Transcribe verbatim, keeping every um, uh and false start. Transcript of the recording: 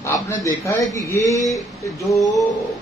आपने देखा है कि ये जो।